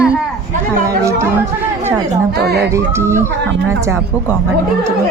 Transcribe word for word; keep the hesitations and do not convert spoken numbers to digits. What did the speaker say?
থালা রেডি, সাধনা তলা রেডি, আমরা যাব গঙ্গা নিমন্ত্রণ।